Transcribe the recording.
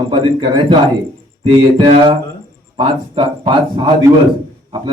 संपादित करायचं आहे. ते येत्या 5-6 दिवस आपल्या.